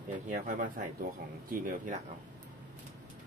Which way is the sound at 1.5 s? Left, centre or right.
Right.